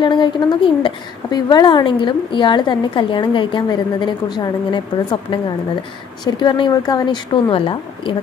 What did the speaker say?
കല്യാണം കഴിക്കണം എന്നൊക്കെ ഉണ്ട്. അപ്പോൾ ഇവളാണെങ്കിലും ഇയാൾ തന്നെ കല്യാണം കഴിക്കാൻ വരുന്നതിനെക്കുറിച്ചാണ് ഇങ്ങനെ എപ്പോഴും സ്വപ്നം കാണുന്നത്. ശരിക്കും പറഞ്ഞാൽ ഇവൾക്ക് അവനെ ഇഷ്ടമൊന്നുമല്ല.